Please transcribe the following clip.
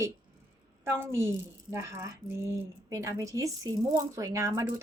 ต้องมีนะคะ นี่เป็น amethyst สีม่วงสวยงามมาดู